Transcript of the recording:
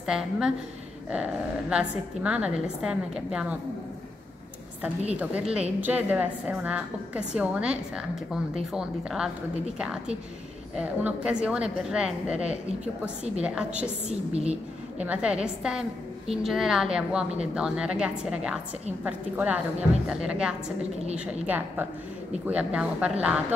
STEM, la settimana delle STEM che abbiamo stabilito per legge deve essere una occasione, anche con dei fondi tra l'altro dedicati, un'occasione per rendere il più possibile accessibili le materie STEM in generale a uomini e donne, a ragazzi e ragazze, in particolare ovviamente alle ragazze perché lì c'è il gap di cui abbiamo parlato.